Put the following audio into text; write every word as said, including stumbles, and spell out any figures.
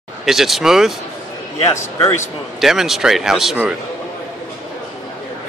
Is it smooth? Yes, very smooth. Demonstrate how smooth.